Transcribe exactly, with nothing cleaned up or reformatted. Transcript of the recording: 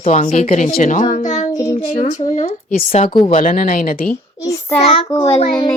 అంగీకరించెనో, అంగీకరించును. ఇస్సాకు వలననైనది ఇస్సాకు వలన.